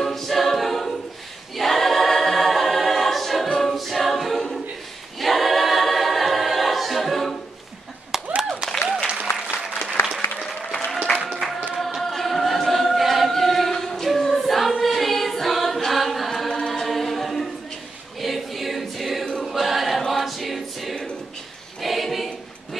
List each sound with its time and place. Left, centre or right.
0.0 s a capella: centre
1.6 s choir: centre
3.7 s choir: centre
8.1 s clapping: centre
8.8 s applause: right
10.4 s applause: centre
11.2 s a sound: centre
11.7 s choir: centre
13.3 s chant: centre
14.0 s choir: centre
16.5 s a capella: centre
16.8 s chant: centre
18.2 s choir: centre